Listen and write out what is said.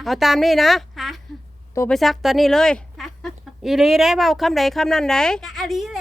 เอาตามนี้นะ ค่ะ ตัวไปซักตอนนี้เลย อีหลีได้เว้าคำใดคำนั้นใด กะอันนี้แห